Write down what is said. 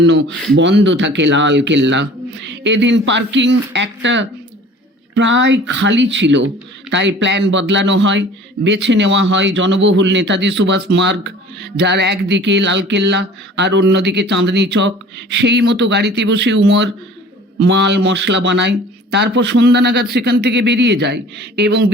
বন্ধ থাকে লাল কেল্লা। এদিন পার্কিং একটা প্রায় খালি ছিল, তাই প্ল্যান বদলানো হয়। বেছে নেওয়া হয় জনবহুল নেতাজি সুভাষ মার্গ, যার একদিকে লালকেল্লা আর অন্যদিকে চাঁদনি চক। সেই মতো গাড়িতে বসে উমর মাল মশলা বানায়। তারপর সন্ধ্যা নাগাদ সেখান থেকে বেরিয়ে যায় এবং।